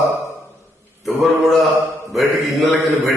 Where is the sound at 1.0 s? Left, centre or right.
Centre.